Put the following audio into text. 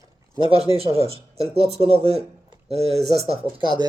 Najważniejsza rzecz, ten klockonowy zestaw od KD.